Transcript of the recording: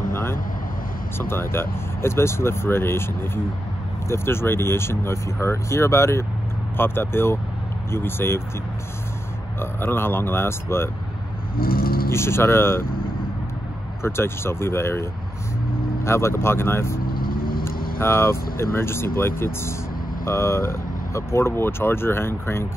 9, something like that. It's basically like for radiation. If there's radiation, or if you hear about it, pop that pill, you'll be saved. I don't know how long it lasts, but you should try to protect yourself, leave that area. Have like a pocket knife, have emergency blankets, a portable charger, hand crank.